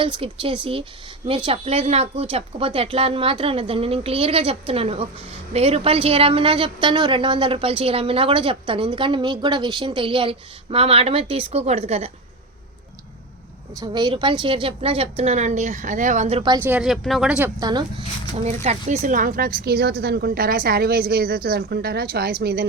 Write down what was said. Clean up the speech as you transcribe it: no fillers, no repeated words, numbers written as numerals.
Skip చేసి మీరు చెప్పలేదు నాకు, చెప్పకపోతే ఎట్లా అని మాత్రం అనొద్దండి. నేను క్లియర్గా చెప్తున్నాను. 1000 రూపాయలు చీర అమ్మినా చెప్తాను, 200 రూపాయలు చీర అమ్మినా కూడా చెప్తాను. ఎందుకంటే మీకు కూడా విషయం తెలియాలి, మా మాట మీద తీసుకోకూడదు కదా. సో 1000 రూపాయలు చీర చెప్పినా చెప్తున్నానండి, అదే 100 రూపాయలు చీర చెప్పినా కూడా చెప్తాను. సో మీరు cut piece long ఫ్రాక్స్కి use అవుతుంది అనుకుంటారా, శారీ వైజ్గా యూజ్ అవుతుంది అనుకుంటారా, చాయిస్ మీద.